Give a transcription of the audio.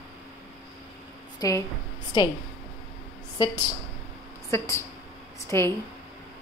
Stay, stay. Sit, sit, stay.